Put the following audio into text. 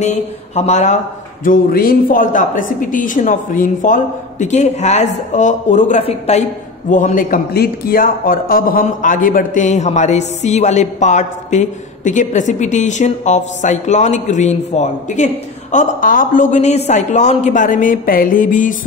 हमारा जो रेनफॉल था, precipitation of rainfall, ठीक है, has a orographic type, वो हमने कंप्लीट किया। और अब हम आगे बढ़ते हैं हमारे सी वाले पार्ट पे, ठीक है, precipitation of cyclonic rainfall, ठीक है। अब आप लोगों ने साइक्लोन के बारे में पहले भी